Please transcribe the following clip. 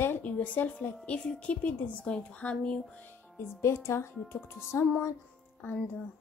Yourself, like if you keep it, this is going to harm you. It's better you talk to someone and.